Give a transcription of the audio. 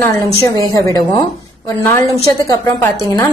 4 நிமிஷம் வேக விடுவோம். ஒரு 4 நிமிஷத்துக்கு அப்புறம் பார்த்தீங்கன்னா